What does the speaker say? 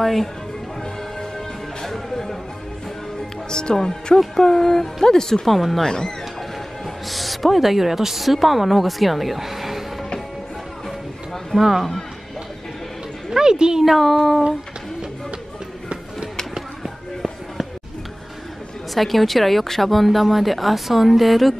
い。ストームトルーパー。なんでスーパーマンないの？スパイダーより私スーパーマンの方が好きなんだけど。まあ。はい、ディーノ。最近うちらよくシャボン玉で遊んでる。